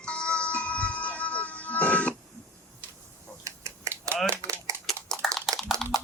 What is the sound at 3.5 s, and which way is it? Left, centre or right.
Finger snapping, right.